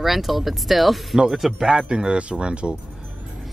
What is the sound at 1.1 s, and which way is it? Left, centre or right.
Speech, centre.